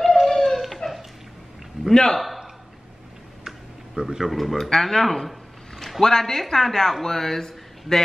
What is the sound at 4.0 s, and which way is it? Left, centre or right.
Speech, centre.